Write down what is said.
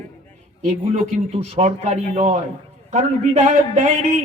এগুলো কিন্তু সরকারি নয়, কারণ বিধায়ক দেয়নি।